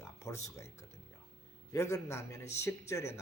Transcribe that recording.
볼 수가 있거든요. 왜 그러냐면 10절에.